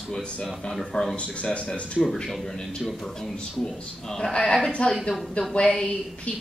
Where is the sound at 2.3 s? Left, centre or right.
Centre.